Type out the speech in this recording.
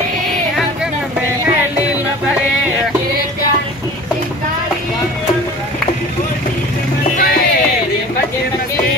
अंग अंग में है लीम भरे। तेरे प्यार की चिंगारी। मजे मजे।